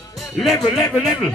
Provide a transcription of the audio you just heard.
Level, level, level.